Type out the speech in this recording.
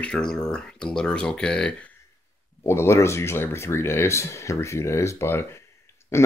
Make sure the litter is okay. Well, the litter is usually every 3 days, every few days, but. And